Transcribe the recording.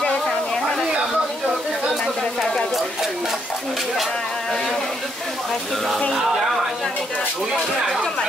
세상에 하나님 소스 만들어서 아주 아주 맛있습니다. 맛있게 드세요.